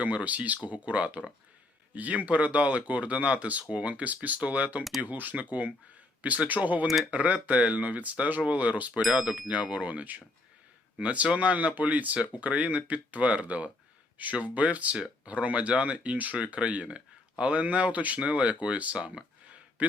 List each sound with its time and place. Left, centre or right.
0.0 s speech: right
6.8 s speech: centre
7.1 s speech: right